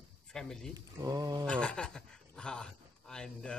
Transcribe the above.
family. Oh. And.